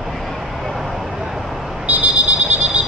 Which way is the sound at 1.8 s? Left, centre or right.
Right.